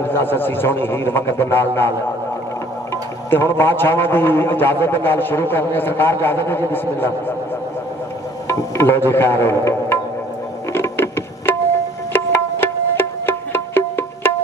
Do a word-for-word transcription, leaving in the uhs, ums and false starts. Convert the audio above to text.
मिर्जा सस्सी सोहनी हीर वक्त दे नाल नाल। ते हुण बादशाहां दी इजाजत नाल शुरू करने। सरकार इजाजत है जी, बिस्मिल्लाह। लो जी खैर हो।